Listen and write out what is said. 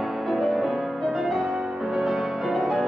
(no speech)